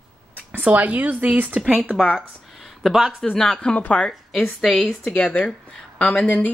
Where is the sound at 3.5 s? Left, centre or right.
Left.